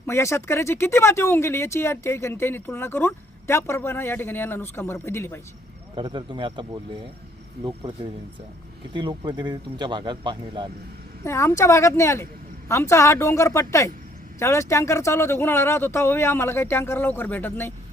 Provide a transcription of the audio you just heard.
मग या शेतकऱ्याची किती माती होऊन गेली याची या ठिकाणी त्यांनी तुलना करून त्याप्रमाणे या ठिकाणी यांना नुकसान भरपाई दिली पाहिजे. खरं तर तुम्ही आता बोलले लोकप्रतिनिधींचं, किती लोकप्रतिनिधी तुमच्या भागात पाहणीला आले? नाही, आमच्या भागात नाही आले. आमचा हा डोंगर पट्टा आहे. ज्यावेळेस टँकर चालू होतो, उन्हाळा राहतो, तेव्हा आम्हाला काही टँकर लवकर भेटत नाही.